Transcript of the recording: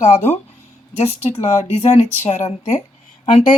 కాదు, జస్ట్ ఇట్లా డిజైన్ ఇచ్చారు అంతే. అంటే.